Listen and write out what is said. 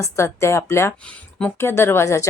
असतात त्या आपल्या मुख्य दरवाजाच्या.